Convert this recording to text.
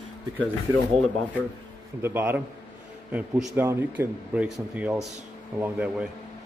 Because if you don't hold the bumper from the bottom and push down, you can break something else along that way.